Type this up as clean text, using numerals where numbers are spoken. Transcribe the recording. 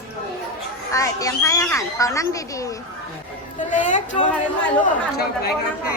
ไปเตรียมให้อาหารเขานั่งดีๆ ตัวเล็ก ชอบไหมครับ?